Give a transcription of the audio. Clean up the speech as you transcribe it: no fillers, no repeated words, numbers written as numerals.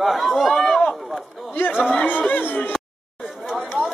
Ježiš!